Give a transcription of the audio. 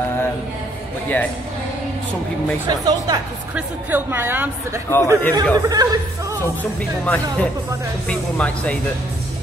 But yeah, some people may say. Chris hold that because Chris has killed my arms today. All right, here we go. Really. So some people might say that.